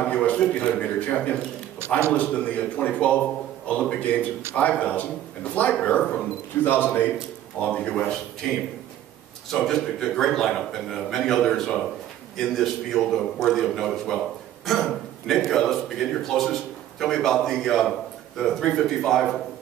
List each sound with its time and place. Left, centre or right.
0.0 s a man's voice: centre
1.8 s a man's voice: right
2.1 s a man's voice: centre
7.6 s a man's voice: centre